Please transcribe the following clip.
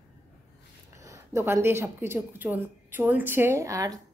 দোকান দিয়ে সব কিছু চলছে। আর।